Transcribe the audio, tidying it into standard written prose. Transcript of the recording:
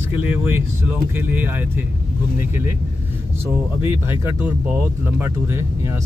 इसके लिए वही शिलोंग के लिए आए थे घूमने के लिए। सो अभी भाई का टूर बहुत लंबा टूर है, यहाँ।